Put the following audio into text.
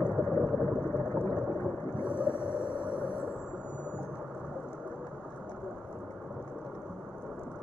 (no speech)